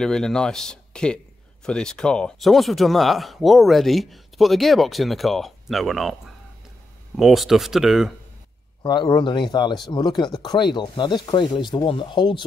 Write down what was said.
Really, really nice kit for this car. So once we've done that, we're all ready to put the gearbox in the car. No, we're not. More stuff to do. Right, we're underneath Alice and we're looking at the cradle. Now this cradle is the one that holds